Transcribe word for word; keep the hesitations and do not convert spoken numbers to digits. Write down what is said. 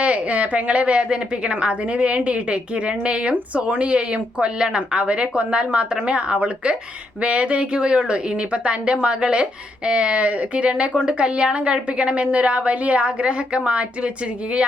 പെങ്ങളെ വേദനിപ്പിക്കണം, അതിന് വേണ്ടിയിട്ട് കിരണിനെയും സോണിയെയും കൊല്ലണം. അവരെ കൊന്നാൽ മാത്രമേ അവൾക്ക് വേദനിക്കുകയുള്ളൂ. ഇനിയിപ്പോൾ തന്റെ മകളെ കിരണിനെ കൊണ്ട് കല്യാണം കഴിപ്പിക്കണം എന്നൊരു ആ വലിയ ആഗ്രഹമൊക്കെ മാറ്റി വെച്ചിരിക്കുകയാണ്.